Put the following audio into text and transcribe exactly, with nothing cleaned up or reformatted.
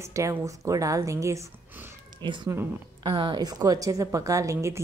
है उसको डाल देंगे। इस, इस आ, इसको अच्छे से पका लेंगे।